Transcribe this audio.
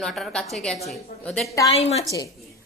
9টার কাছে গেছে, ওদের টাইম আছে।